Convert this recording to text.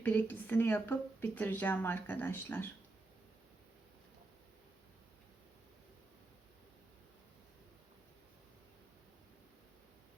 Piriklisini yapıp bitireceğim arkadaşlar.